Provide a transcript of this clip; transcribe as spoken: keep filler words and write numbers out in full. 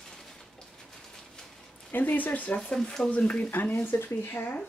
And these are just some frozen green onions that we have.